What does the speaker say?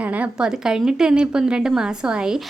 അപ്പോൾ അത് കഴിഞ്ഞിട്ട് തന്നെ ഇപ്പോൾ 1-2 മാസമായി.